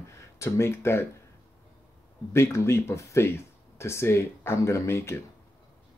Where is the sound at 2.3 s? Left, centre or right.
Left.